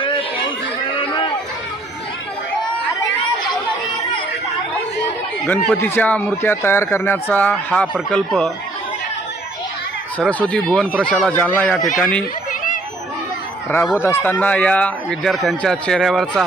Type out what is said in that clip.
गणपतीच्या मूर्त्या तयार करण्याचा हा प्रकल्प सरस्वती भुवन प्रशाला जालना या ठिकाणी राबवत असताना या विद्यार्थ्यांच्या चेहऱ्यावरचा.